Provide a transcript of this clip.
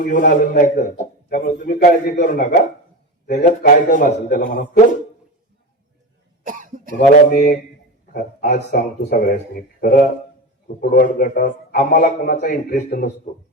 घेऊन आलेलं नाही तर, त्यामुळे तुम्ही काळजी करू नका. त्याच्यात काय दम असेल त्याला म्हणा कर. तुम्हाला मी आज सांगतो सगळ्यांनी, खरं कुकडवाड गटात आम्हाला कुणाचा इंटरेस्ट नसतो.